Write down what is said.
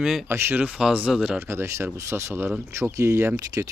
Aşırı fazladır arkadaşlar bu Sasoların. Çok iyi yem tüketiyor.